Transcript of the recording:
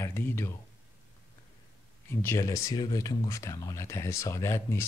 تردید و این jealousy رو بهتون گفتم، حالت حسادت نیست.